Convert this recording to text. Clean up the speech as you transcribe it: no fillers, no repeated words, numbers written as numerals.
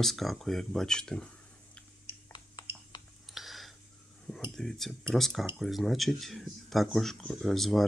Проскакує, як бачите. От дивіться, проскакує, значить, також зварювальник.